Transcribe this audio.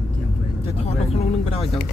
តែថតនៅក្នុងនឹងបណ្ដោយទៅ។